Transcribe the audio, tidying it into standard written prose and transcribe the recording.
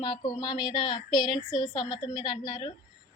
మాకు మా మీద పేరెంట్స్ సమ్మతం మీద అంటున్నారు.